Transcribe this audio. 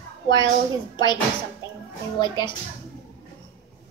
While he's biting something. He's like this.